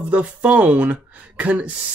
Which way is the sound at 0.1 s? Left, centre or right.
Centre.